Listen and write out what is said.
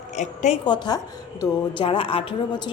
একটাই কথা, তো যারা 18 বছর।